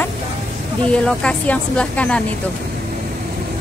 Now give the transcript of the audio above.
Di lokasi yang sebelah kanan itu.